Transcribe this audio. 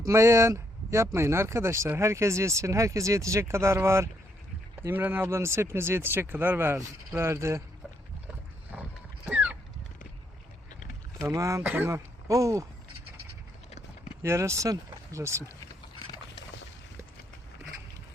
Yapmayın. Yapmayın arkadaşlar. Herkes yesin. Herkese yetecek kadar var. İmren ablanız hepinize yetecek kadar verdi. Verdi. Tamam tamam. Oo. Yarasın. Yarasın.